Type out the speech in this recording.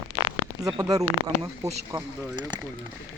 За подарунками в пошуках. Да, я понял.